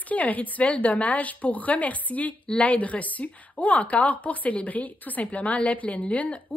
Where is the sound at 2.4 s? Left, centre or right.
Left.